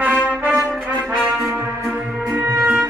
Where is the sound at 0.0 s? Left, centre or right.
Right.